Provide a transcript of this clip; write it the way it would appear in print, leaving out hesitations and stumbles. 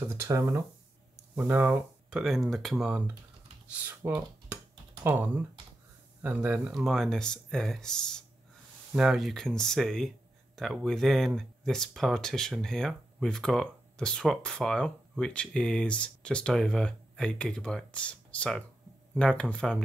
To the terminal. We'll now put in the command swapon and then minus s. Now you can see that within this partition here, we've got the swap file, which is just over 8 gigabytes. So now confirmed.